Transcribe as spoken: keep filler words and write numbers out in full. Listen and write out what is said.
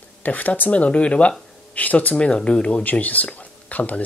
で、ふたつめのルールは、ひとつめのルールを遵守すること。簡単で